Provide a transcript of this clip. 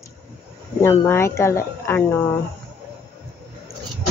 Na may ano.